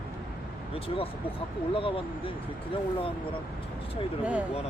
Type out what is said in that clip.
제가 뭐 갖고 올라가 봤는데 그냥 올라가는 거랑 천지 차이더라고요. 네. 뭐 하나.